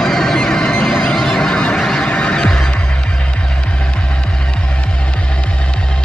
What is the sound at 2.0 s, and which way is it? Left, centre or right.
Music, left.